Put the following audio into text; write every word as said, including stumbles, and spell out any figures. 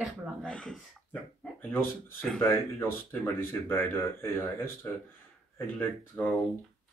Echt belangrijk is. Ja. En Jos zit bij, Jos Timmer die zit bij de E H S, de Elektro...